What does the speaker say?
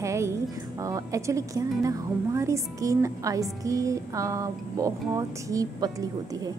है ही। एक्चुअली क्या है ना, हमारी स्किन आइज़ की बहुत ही पतली होती है।